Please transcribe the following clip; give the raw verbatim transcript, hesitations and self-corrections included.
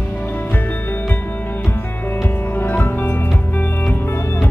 (no speech)